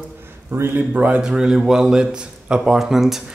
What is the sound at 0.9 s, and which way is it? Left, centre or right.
Speech, right.